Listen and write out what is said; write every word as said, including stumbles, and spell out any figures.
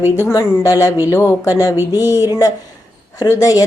విధుమండల విలోకన విదీర్ణ హృదయ.